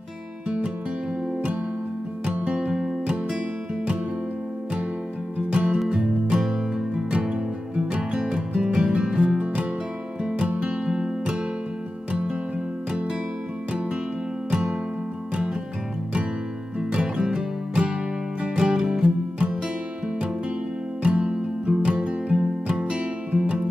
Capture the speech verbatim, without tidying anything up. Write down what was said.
(no speech)